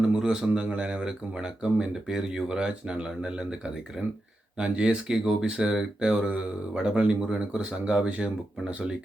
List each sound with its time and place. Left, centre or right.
0.2 s speech: centre